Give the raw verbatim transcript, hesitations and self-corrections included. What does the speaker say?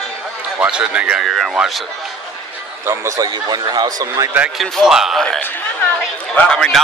Watch it, and you're gonna watch it. It's almost like you wonder how something like that can fly. Coming down.